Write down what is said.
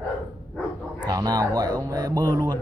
Thảo nào gọi ông ấy bơ luôn.